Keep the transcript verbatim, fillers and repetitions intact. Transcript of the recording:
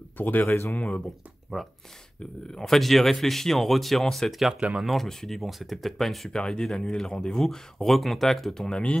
Pour des raisons, euh, bon, voilà. Euh, en fait, j'y ai réfléchi en retirant cette carte là maintenant. Je me suis dit, bon, c'était peut-être pas une super idée d'annuler le rendez-vous. Recontacte ton ami.